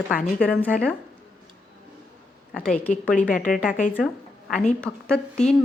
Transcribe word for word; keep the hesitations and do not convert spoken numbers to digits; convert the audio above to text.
पाणी गरम झालं. आता एक एक पळी बॅटर टाकायचं आणि फक्त तीन.